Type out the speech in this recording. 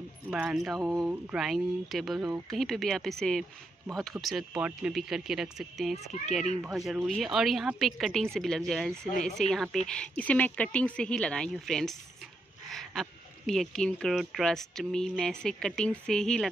बरामदा हो, drawing table हो, कहीं पे भी आप इसे बहुत खूबसूरत पॉट में भी करके रख सकते हैं। इसकी केयरिंग बहुत ज़रूरी है। और यहाँ पे कटिंग से भी लग जाएगा। जैसे मैं इसे यहाँ पे, इसे मैं कटिंग से ही लगाई हूँ फ्रेंड्स, आप यकीन करो, ट्रस्ट मी, मैं इसे कटिंग से ही लगा।